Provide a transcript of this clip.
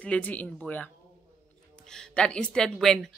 Lady in Buea that instead went.